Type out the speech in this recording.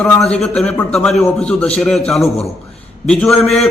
કરવાના છે કે તમે પણ તમારી ઓફિસો દશેરાએ ચાલુ કરો. બીજું, અમે.